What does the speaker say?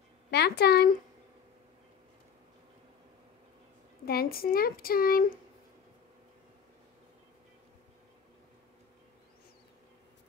Bath time. Then it's nap time.